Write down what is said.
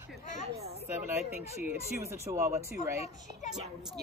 7, I think she was a Chihuahua too, right? Yeah.